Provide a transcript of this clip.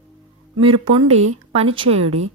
మీరు పొండి పనిచేయుడి.